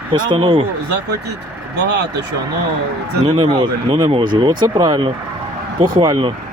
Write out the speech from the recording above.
Постанову. Я можу захотіти багато чого, але це Ну не можу. Ну не можу. Оце правильно. Похвально.